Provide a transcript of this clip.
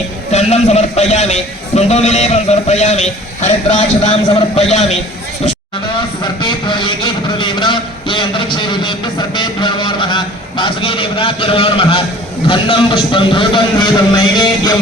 గంధం సమర్పయామి. కుంకుమవిలేపనం సమర్పయామి. హరిద్రాక్షతాం సమర్పయామి. సర్పేభ్యో ఏకే పృథివీమ్నో ఏ అంతరిక్షే దేవేభ్యః సర్పేభ్యో నమో నమః. వాసుకీ దేవతాభ్యో నమో నమః. గంధం పుష్పం ధూపం దీపం నైవేద్యం.